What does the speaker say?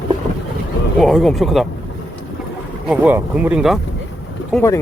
와, 이거 엄청 크다. 어, 뭐야, 그물인가? 통발인가?